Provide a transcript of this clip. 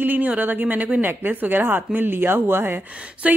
ही नहीं हो रहा था कि मैंने कोई नेकलेस वगैरह हाथ में लिया हुआ है। सो।